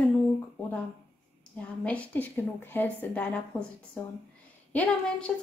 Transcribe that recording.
Genug oder ja, mächtig genug hältst in deiner Position. Jeder Mensch ist